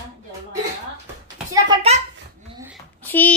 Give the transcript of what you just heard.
이제 올라가요. 시작할까?